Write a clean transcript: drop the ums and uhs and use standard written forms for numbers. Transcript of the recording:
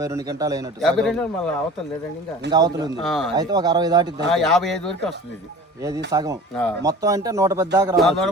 52 quintal అయినట్టు. 52 మళ్ళీ అవతల లేదండి, ఇంకా ఇంకా అవతల ఉంది. అయితే ఒక 60 దాటిద్ది. 55 వరకు వస్తుంది ఇది. ఏది సగం మొత్తం అంటే 110 దాకా రావచ్చు.